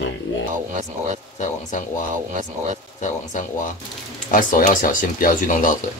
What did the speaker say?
挖，再往上挖，再往上挖，啊，手要小心，不要去弄到嘴。